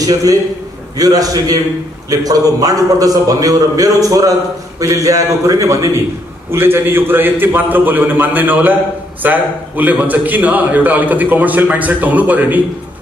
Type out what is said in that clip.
हैसियतले यो राष्ट्रिय गेमले फड्को मार्नु पर्दछ भन्ने हो। र मेरो छोरा मैले ल्याएको कुरै नै भन्ने नि, उसले चाहिँ नि यो कुरा यति मात्र बोल्यो भने मान्दैन होला सायद। उसले भन्छ किन, एउटा अलिकति कमर्सियल माइन्डसेट त हुनु पर्यो नि।